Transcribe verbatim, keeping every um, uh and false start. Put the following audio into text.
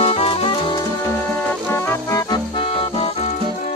(no speech)